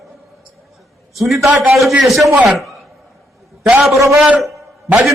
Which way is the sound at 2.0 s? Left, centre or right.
Centre.